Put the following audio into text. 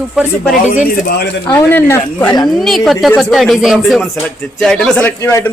Super super designs. అవునన్న, అన్ని కొత్త కొత్త డిజైన్స్. మనం సెలెక్ట్ తెచ్చే ఐటమే సెలెక్టివ్ ఐటమ్.